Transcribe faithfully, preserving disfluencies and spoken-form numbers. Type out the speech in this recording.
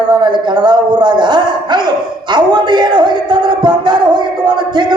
ಅಲ್ಲಿ ಕಣದಾಳ ಊರಾಗ. ಹೌದು. ಅವಂದು ಏನು ಹೋಗಿತ್ತಂದ್ರ ಬಂಗಾರ ಹೋಗಿತ್ತು ಒಂದು ತಿಂಗಳ.